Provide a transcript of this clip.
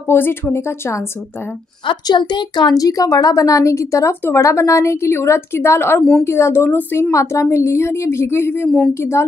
Opposite होने का chance होता है। अब चलते हैं कांजी का वड़ा बनाने की तरफ। तो वड़ा बनाने के लिए उड़द की दाल और मूंग की दाल दोनों सेम मात्रा में ली है और ये भीगे हुए मूंग की दाल।